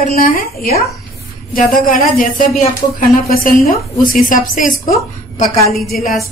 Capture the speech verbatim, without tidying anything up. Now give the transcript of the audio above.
करना है या ज्यादा गाढ़ा, जैसा भी आपको खाना पसंद हो उस हिसाब से इसको पका लीजिए लास्ट।